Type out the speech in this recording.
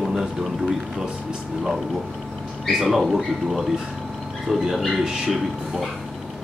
Owners don't do it because it's a lot of work. It's a lot of work to do all this. So the other way is shave it, bob.